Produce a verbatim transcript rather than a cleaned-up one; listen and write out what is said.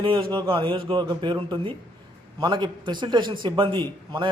నియోజకవర్గం ఆ నియోజకవర్గం పేరు ఉంటుంది. మనకి ఫెసిలిటేషన్ సిబ్బంది మన.